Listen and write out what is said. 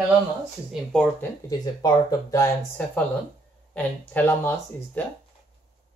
Thalamus is important. It is a part of diencephalon, and thalamus is the